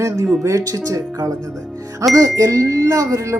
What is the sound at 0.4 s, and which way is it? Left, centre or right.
Speech, right.